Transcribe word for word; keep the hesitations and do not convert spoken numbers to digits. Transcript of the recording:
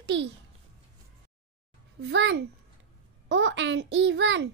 T. One. O N E one.